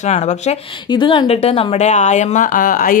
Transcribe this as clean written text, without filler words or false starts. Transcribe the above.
പക്ഷേ ഇത് കണ്ടിട്ട് നമ്മുടെ ആയമ്മ.